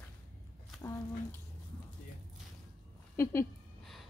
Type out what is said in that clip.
Ah, bueno.